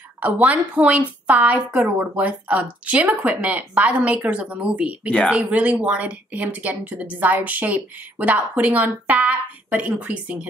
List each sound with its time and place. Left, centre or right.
0.2 s speech: centre